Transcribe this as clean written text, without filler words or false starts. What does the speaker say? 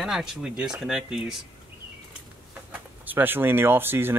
Can actually disconnect these, especially in the off season.